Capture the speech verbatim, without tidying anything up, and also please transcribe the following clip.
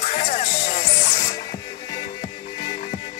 Productions.